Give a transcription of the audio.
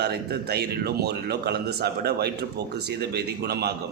அரைத்து தயிரிலோ மோரிலோ கலந்து சாப்பிட வயிற்றுப்போக்கு, சீதபேதி குணமாகும்.